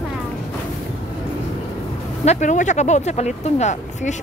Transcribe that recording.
Na pero wa siya kabaw sa paliton nga fish.